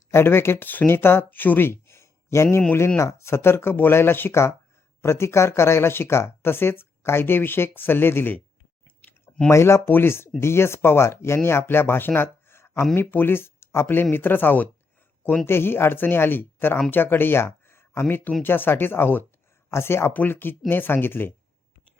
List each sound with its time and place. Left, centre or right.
0.1 s speech: left
9.5 s speech: left